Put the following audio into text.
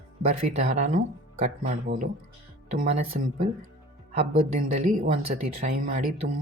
ಬರ್ಫಿ ಥರನೂ ಕಟ್ ಮಾಡ್ಬೋದು. ತುಂಬಾ ಸಿಂಪಲ್. ಹಬ್ಬದ ದಿನದಲ್ಲಿ ಒಂದು ಸತಿ ಟ್ರೈ ಮಾಡಿ. ತುಂಬ.